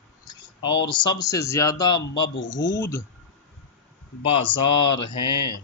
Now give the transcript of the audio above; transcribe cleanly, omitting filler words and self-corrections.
और सबसे ज़्यादा मबग़ूद बाज़ार हैं।